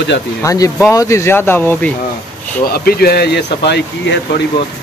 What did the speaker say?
जाती हैं। हाँ जी, बहुत ही ज्यादा वो भी। हाँ, तो अभी जो है ये सफाई की है थोड़ी बहुत।